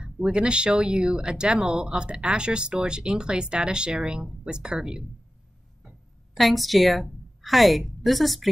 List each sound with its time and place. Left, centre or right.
0.0 s speech: centre
6.3 s a woman's voice: centre